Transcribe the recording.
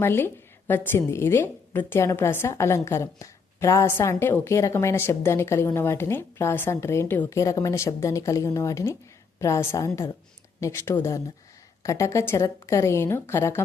మళ్ళీ వచ్చింది. ఇదే వృత్యానుప్రాస అలంకారం. ప్రాస అంటే ఒకే రకమైన శబ్దాన్ని కలిగి ఉన్న వాటిని ప్రాస అంటారు. ఏంటి? ఒకే రకమైన శబ్దాన్ని కలిగి ఉన్న వాటిని ప్రాస అంటారు. నెక్స్ట్ ఉదాహరణ, కటక చరత్కరేణు కరక.